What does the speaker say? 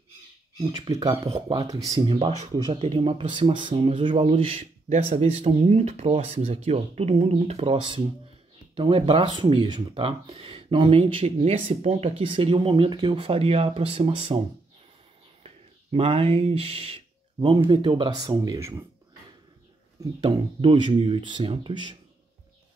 Multiplicar por 4 em cima e embaixo, que eu já teria uma aproximação, mas os valores dessa vez estão muito próximos aqui, ó, todo mundo muito próximo. Então é braço mesmo, tá? Normalmente, nesse ponto aqui seria o momento que eu faria a aproximação. Mas vamos meter o bração mesmo. Então, 2.800.